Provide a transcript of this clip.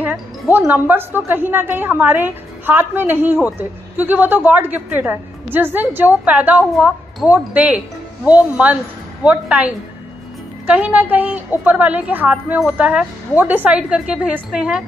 हैं, वो नंबर्स तो कहीं ना कहीं हमारे हाथ में नहीं होते, क्योंकि वो तो गॉड गिफ्टेड है। जिस दिन जो पैदा हुआ वो डे, वो मंथ, वो टाइम कहीं ना कहीं ऊपर वाले के हाथ में होता है, वो डिसाइड करके भेजते हैं।